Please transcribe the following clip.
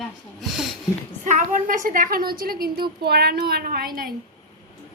শ্রাবণ মাসে দেখানো হচ্ছিল, কিন্তু পড়ানো আর হয় নাই।